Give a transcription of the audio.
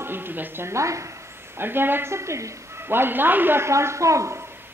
Into Western life and they have accepted it. While now you are transformed.